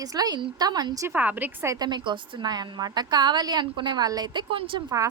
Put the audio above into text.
లో ఇంత మంచి ఫ్యాబ్రిక్స్ అయితే మీకు వస్తున్నాయి అన్నమాట. కావాలి అనుకునే వాళ్ళైతే కొంచెం ఫాస్ట్.